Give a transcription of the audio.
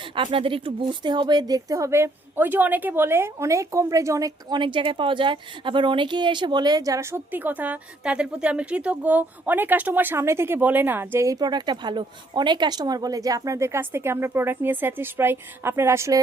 আপনাদের একটু বুঝতে হবে, দেখতে হবে। ওই যে অনেকে বলে অনেক কম প্রাইসে অনেক অনেক জায়গায় পাওয়া যায়, আবার অনেকেই এসে বলে যারা সত্যি কথা তাদের প্রতি আমি কৃতজ্ঞ। অনেক কাস্টমার সামনে থেকে বলে না যে এই প্রোডাক্টটা ভালো, অনেক কাস্টমার বলে যে আপনাদের কাছ থেকে আমরা প্রোডাক্ট নিয়ে স্যাটিসফাই, আপনারা আসলে।